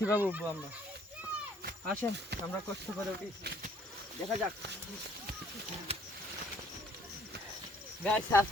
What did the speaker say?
কিভাবে উঠবো আমরা? আসেন, আমরা কষ্ট করে উঠি, দেখা যাক। গাইস।